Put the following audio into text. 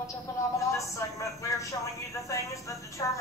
Phenomenon. In this segment, we're showing you the things that determine.